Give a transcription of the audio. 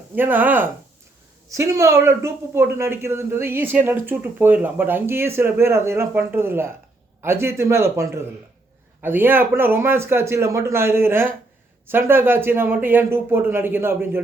ஏன்னா சினிமாவில் டூப்பு போட்டு நடிக்கிறதுன்றது ஈஸியாக நடிச்சு விட்டு போயிடலாம். பட் அங்கேயே சில பேர் அதையெல்லாம் பண்ணுறதில்ல. அஜித்துமே அதை பண்ணுறதில்ல. அது ஏன் அப்படின்னா, ரொமான்ஸ் காட்சியில் மட்டும் நான் இருக்கிறேன், சண்டை காட்சினா மட்டும் ஏன் டூப் போட்டு நடிக்கணும் அப்படின்னு சொல்லி.